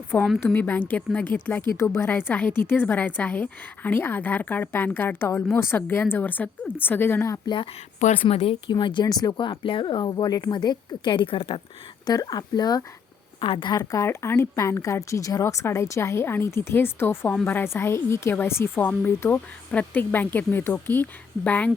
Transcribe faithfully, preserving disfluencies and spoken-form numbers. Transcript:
Form तुम्ही बँकेतनं घेतला की तो भरायचा आहे, तिथेच भरायचा आहे. आणि आधार card, pan card तर ऑलमोस्ट सगळ्यांजवळ, सग सगळेजणं आपल्या पर्समध्ये किंवा जेंट्स लोक आपल्या वॉलेटमध्ये कॅरी करतात. तर आपलं आधार कार्ड आणि पॅन कार्डची झेरॉक्स काढायची आहे आणि तिथेच तो फॉर्म भरायचा आहे. ई के Y C form मिळतो, प्रत्येक बँकेत मिळतो की बँक.